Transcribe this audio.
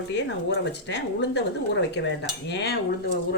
நான் ஊற வச்சுட்டேன். உளுந்தை வந்து ஊற வைக்க வேண்டாம். ஏன் உளுந்தை ஊற